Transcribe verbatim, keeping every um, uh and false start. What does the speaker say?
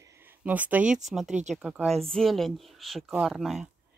Но стоит, смотрите, какая зелень шикарная.